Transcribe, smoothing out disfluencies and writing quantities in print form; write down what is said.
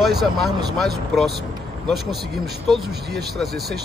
Nós amarmos mais o próximo, nós conseguirmos todos os dias trazer cestas.